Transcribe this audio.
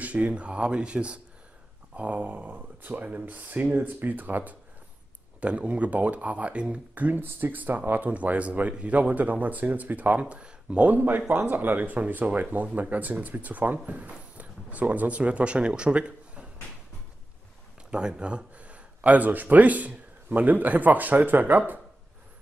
Geschehen habe ich es zu einem Single-Speed-Rad dann umgebaut, aber in günstigster Art und Weise, weil jeder wollte damals Single Speed haben. Mountainbike waren sie allerdings noch nicht so weit, Mountainbike als Single Speed zu fahren. So, ansonsten wird wahrscheinlich auch schon weg. Nein, ja. Also sprich, man nimmt einfach Schaltwerk ab.